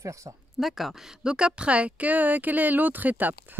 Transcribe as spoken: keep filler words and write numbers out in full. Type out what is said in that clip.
Faire ça. D'accord. Donc après, que, quelle est l'autre étape?